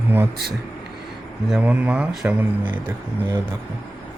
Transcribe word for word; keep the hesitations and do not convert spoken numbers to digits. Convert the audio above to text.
ঘুমাচ্ছে, যেমন মা সেমন মেয়ে। দেখো, মেয়েও দেখো।